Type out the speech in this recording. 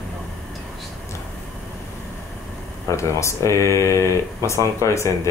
ありがとうございます。3回戦で。